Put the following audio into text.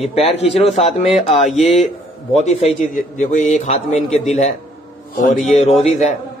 ये पैर खींच रहे हो साथ में ये बहुत ही सही चीज। देखो ये एक हाथ में इनके दिल है और ये रोजीज है।